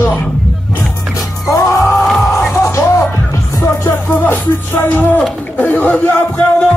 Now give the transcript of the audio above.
Oh, 188 Chairo, et il revient après un an.